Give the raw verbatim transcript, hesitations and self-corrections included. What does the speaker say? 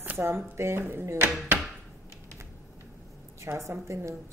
Something new. Try something new.